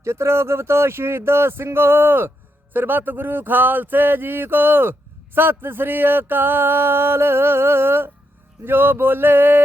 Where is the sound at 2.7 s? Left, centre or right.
Right.